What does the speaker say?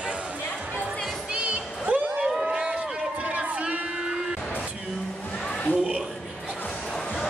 Nashville, Tennessee. Woo! Nashville, Tennessee! 2, 1.